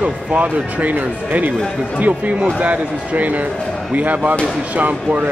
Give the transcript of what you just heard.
Of father trainers anyways, because Teofimo's dad is his trainer. We have obviously Shawn Porter.